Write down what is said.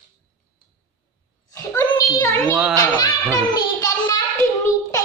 Wow.